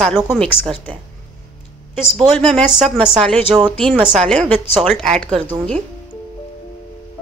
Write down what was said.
मसालों को मिक्स करते हैं। इस बोल में मैं सब मसाले, जो 3 मसाले with salt add कर दूंगी।